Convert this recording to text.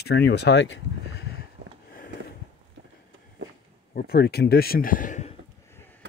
Strenuous hike. We're pretty conditioned.